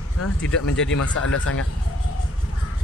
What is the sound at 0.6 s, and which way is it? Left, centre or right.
Speech, left.